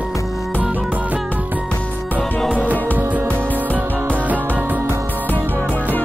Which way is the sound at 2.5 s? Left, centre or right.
Right.